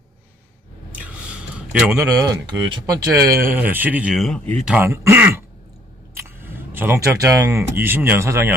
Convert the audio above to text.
예, 오늘은 그 첫 번째 시리즈 1탄 자동차극장 20년 사장의.